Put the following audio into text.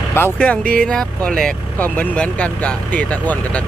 เบาเครื่องดีนะครับก็แหลกก็เหมือนกันกับที่ตะอ้วนกับตะ